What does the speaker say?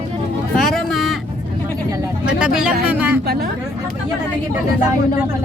Para ma. Matabi lang, mama. Layo naman pala.